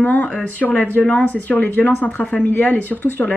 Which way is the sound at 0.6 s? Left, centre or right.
Centre.